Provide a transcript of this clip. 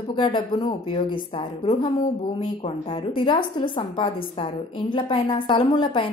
డబ్బును ఉపయోగిస్తారు. గృహము, భూమి కొంటారు. స్థిరాస్తులు సంపాదిస్తారు. ఇండ్లపైన, స్థలములపైన.